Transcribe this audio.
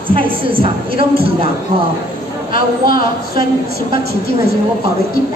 菜市场，伊拢去啦，吼。啊，我选新北市长的时候，我跑了100。